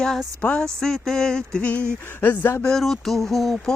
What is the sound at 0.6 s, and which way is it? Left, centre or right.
Speech, centre.